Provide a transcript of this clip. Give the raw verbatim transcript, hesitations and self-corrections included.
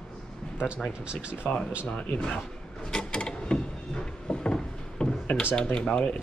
That's nineteen sixty-five. It's not, you know. And the sad thing about it,